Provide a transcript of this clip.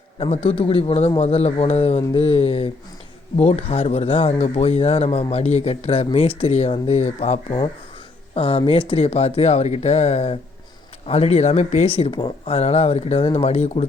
நம்ம தூத்துக்குடி போனதும் முதல்ல போனது வந்து போட் ஹார்பர் தான். அங்கே போய் தான் நம்ம மடியை கட்டுற மேஸ்திரியை வந்து பார்ப்போம். மேஸ்திரியை பார்த்து அவர்கிட்ட ஆல்ரெடி எல்லாமே பேசியிருப்போம். அதனால் அவர்கிட்ட வந்து இந்த மடியை.